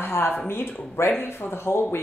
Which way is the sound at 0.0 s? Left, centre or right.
Left.